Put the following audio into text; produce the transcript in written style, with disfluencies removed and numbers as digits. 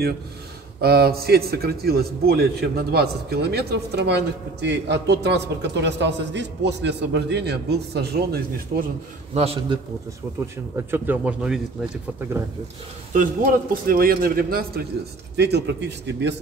Сеть сократилась более чем на 20 километров трамвайных путей, а тот транспорт, который остался здесь, после освобождения был сожжен и изничтожен в наших депо. То есть вот очень отчетливо можно увидеть на этих фотографиях. То есть город послевоенные времена встретил практически без